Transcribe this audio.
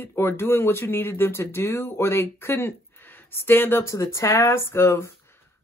Or doing what you needed them to do, or they couldn't stand up to the task of